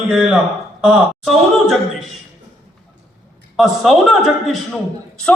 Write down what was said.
ગયેલા આ સૌનું જગદીશ, આ સૌના જગદીશનું.